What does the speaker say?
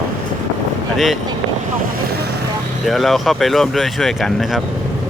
อันนี้ เดี๋ยวเราเข้าไปร่วมด้วยช่วยกันนะครับ